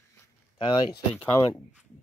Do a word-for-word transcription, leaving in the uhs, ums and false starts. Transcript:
Twilight said comment.